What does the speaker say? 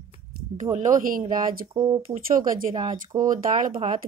ढोलो हिंगराज को, पूछो गजराज को, दाल भात।